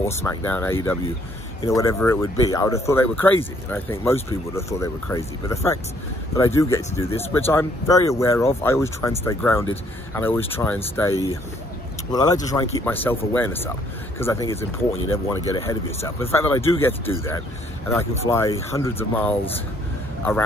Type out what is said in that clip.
SmackDown, AEW, you know, whatever it would be. I would have thought they were crazy, and I think most people would have thought they were crazy. But the fact that I do get to do this, which I'm very aware of, I always try and stay grounded, and I always try and stay, well, I like to try and keep my self-awareness up, because I think it's important. You never want to get ahead of yourself. But the fact that I do get to do that, and I can fly hundreds of miles around